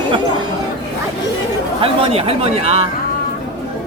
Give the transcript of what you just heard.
할머니, 할머니, 아.